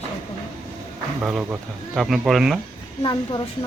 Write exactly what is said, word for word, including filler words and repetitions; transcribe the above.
ভালো কথা। তা আপনি পড়েন না? না, আমি পড়াশোনা।